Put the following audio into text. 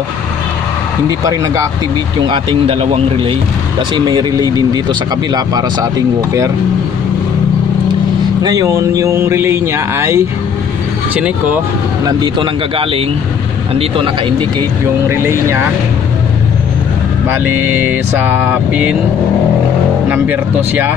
Hindi pa rin nag-activate yung ating dalawang relay kasi may relay din dito sa kabila para sa ating woofer. Ngayon, yung relay niya ay chinek ko, nandito nanggagaling, nandito naka-indicate yung relay niya. Bali sa pin number 2 siya.